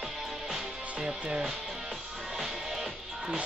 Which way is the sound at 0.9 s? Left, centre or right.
Right.